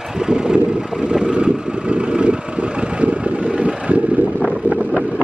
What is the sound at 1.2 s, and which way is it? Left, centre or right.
Vehicle, right.